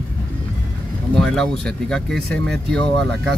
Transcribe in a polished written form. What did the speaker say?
Vamos a ver la bucetica que se metió a la casa.